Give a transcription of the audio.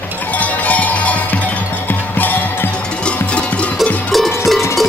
(no speech)